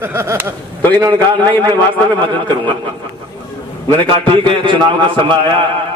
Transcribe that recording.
तो इन्होंने कहा नहीं, मैं वास्तव में मदद करूंगा। मैंने कहा ठीक है। चुनाव का समय आया।